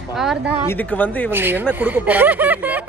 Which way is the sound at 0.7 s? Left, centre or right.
Centre.